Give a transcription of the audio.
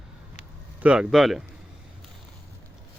Так, далі.